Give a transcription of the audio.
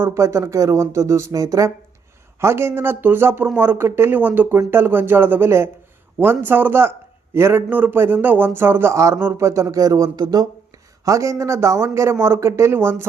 ರೂಪಾಯಿ ತನಕ ಇರುವಂಥದ್ದು ಸ್ನೇಹಿತರೆ. ಹಾಗೆ ಇಂದಿನ ತುಳಜಾಪುರ ಮಾರುಕಟ್ಟೆಯಲ್ಲಿ ಒಂದು ಕ್ವಿಂಟಲ್ ಗೊಂಜಾಳದ ಬೆಲೆ 1200 ರೂಪಾಯಿದಿಂದ 1600 ರೂಪಾಯಿ ತನಕ ಇರುವಂಥದ್ದು. ಹಾಗೆ ಇಂದಿನ ದಾವಣಗೆರೆ ಮಾರುಕಟ್ಟೆಯಲ್ಲಿ ಒಂದು